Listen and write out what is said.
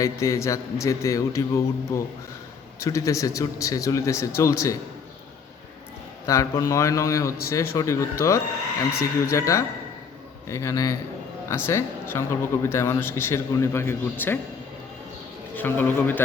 যাইতে, যেতে, উঠিব, উঠব, ছুটিতেছে, ছুটছে, চলিতেছে, চলছে। তারপর 9 নংয়ে হচ্ছে সঠিক উত্তর এমসিকিউ যেটা এখানে আছে, সংকল্প কবিতায় মানুষ কিসের ঘূর্ণিপাকে ঘুরছে? সংকল্প কবিতা।